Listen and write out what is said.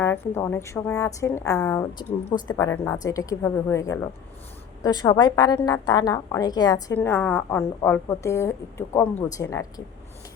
কিন্তু অনেক সময় আছেন বুঝতে পারেন না যে এটা কীভাবে হয়ে গেল। তো সবাই পারেন না তা না, অনেকে আছেন অল্পতে একটু কম বুঝেন আর কি।